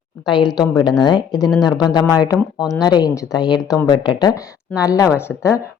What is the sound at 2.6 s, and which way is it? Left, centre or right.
Speech, centre.